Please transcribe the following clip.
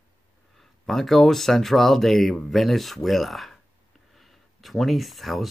Banco Central de Venezuela. 20,000.